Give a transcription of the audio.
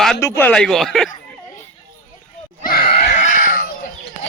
હાથ દુખવા લાગ્યો.